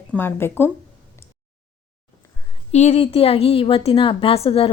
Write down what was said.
ಮಾಡಬೇಕು. ಈ ರೀತಿಯಾಗಿ ಇವತ್ತಿನ ಅಭ್ಯಾಸದ.